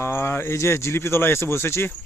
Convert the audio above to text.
আর এই যে জিলিপিতলায় এসে বসেছি।